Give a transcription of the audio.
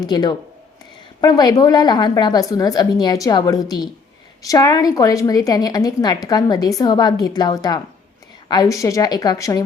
केलं. पण वैभवला लहानपणापासूनच अभिनयाची आवड होती. शाळा आणि कॉलेजमध्ये त्याने अनेक नाटकांमध्ये सहभाग घेतला होता. आयुष्याच्या एका क्षणी.